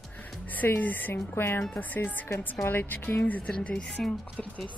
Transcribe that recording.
6,50, 6,50 os cavalete, 15, 35, 35.